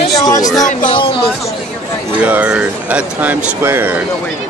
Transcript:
Store. We are at Times Square.